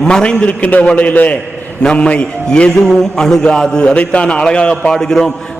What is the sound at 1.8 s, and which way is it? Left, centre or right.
Speech, centre.